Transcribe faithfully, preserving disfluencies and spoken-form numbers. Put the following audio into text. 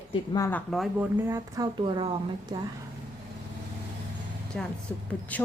ติดมาหลักร้อยบนนะครับเข้าตัวรองนะจ๊ะ อาจารย์สุภโช